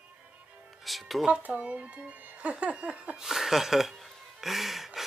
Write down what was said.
Jesi tu? Tata ovdje.